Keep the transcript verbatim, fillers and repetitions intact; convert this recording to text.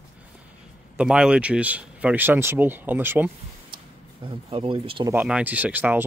The mileage is very sensible on this one. Um, I believe it's done about ninety-six thousand.